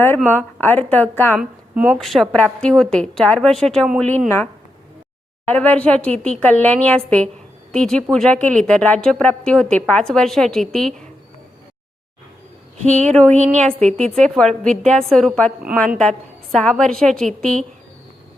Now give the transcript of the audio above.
धर्म, अर्थ, काम, मोक्ष प्राप्ती होते. 4 वर्षाच्या मुलींना 4 वर्षाची ती कल्याणी असते. तिची पूजा केली तर राज्यप्राप्ती होते. 5 वर्षाची ती ही रोहिणी असते. तिचे फळ विद्या स्वरूपात मानतात. 6 वर्षाची ती.